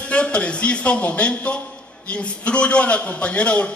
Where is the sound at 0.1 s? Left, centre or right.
Left.